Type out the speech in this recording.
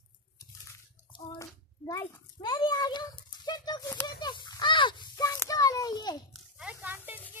और गाइस मैं भी आ गया हूँ खेतों के खेत। कांटे वाले ये। अरे कांटे नहीं।